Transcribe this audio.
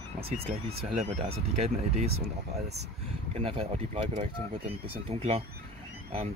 Man sieht es gleich, wie es heller wird. Also die gelben LEDs und auch alles, generell auch die Blaubeleuchtung wird dann ein bisschen dunkler.